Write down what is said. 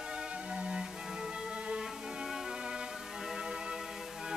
(no speech)